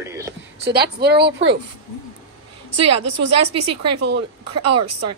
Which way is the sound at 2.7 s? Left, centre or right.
Right.